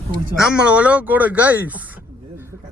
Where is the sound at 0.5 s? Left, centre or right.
Centre.